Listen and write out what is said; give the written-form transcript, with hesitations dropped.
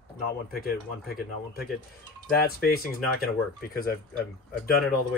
Not one picket, one picket, not one picket. That spacing is not going to work because I've done it all the way.